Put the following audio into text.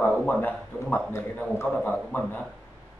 Vào của mình đó, trong cái mạch này, cái nguồn cấp đầu vào của mình đó.